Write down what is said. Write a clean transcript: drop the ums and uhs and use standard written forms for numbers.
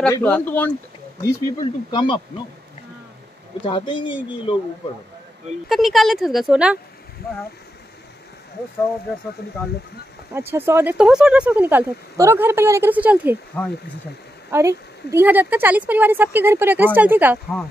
They don't want these people to come up, no? वो चाहते ही नहीं है कि ये लोग ऊपर बढ़े। तक निकाल लेते गा सोना? वो 100-150 तो निकाल लेते हैं। अच्छा, 100 150 तो 100-150 के निकालते। तोरो घर परिवार एकरे से चलथे? हाँ, एकरे से चलथे। अरे, यहाँ जतका 40 परिवार है, सबके घर पर एकरे से चलथे का? हाँ।